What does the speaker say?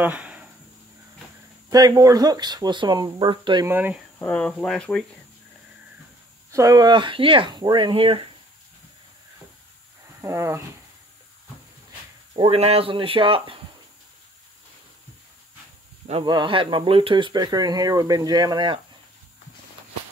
Pegboard hooks with some of my birthday money last week. So yeah, we're in here organizing the shop. I've had my Bluetooth speaker in here. We've been jamming out.